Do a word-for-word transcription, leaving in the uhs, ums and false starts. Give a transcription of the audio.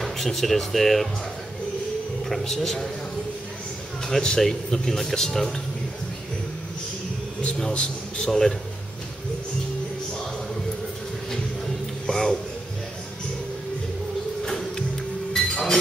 Since it is their premises. I'd say looking like a stout. It smells solid. Wow.